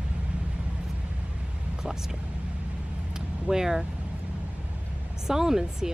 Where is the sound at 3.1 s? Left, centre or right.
Centre.